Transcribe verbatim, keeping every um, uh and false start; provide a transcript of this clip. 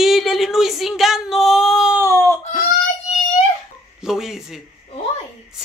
Ele nos enganou! Ai! Louise. Oi?